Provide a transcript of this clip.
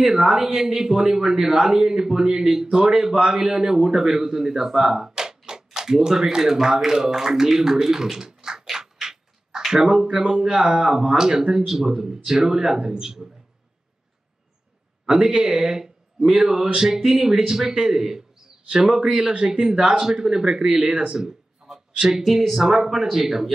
రానియండి పోనివ్వండి, రానియండి పోనీయండి. తోడే బావిలోనే ఊట పెరుగుతుంది తప్ప మూత పెట్టిన బావిలో నీరు మురిగిపోతుంది. క్రమం క్రమంగా ఆ బావి అంతరించిపోతుంది, చెరువులే అంతరించిపోతాయి. అందుకే మీరు శక్తిని విడిచిపెట్టేది, శంభుక్రియలో శక్తిని దాచిపెట్టుకునే ప్రక్రియ లేదు అసలు. శక్తిని సమర్పణ చేయటం.